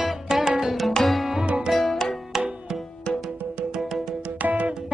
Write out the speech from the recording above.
(no speech)